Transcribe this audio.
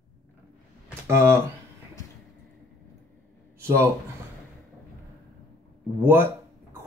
So what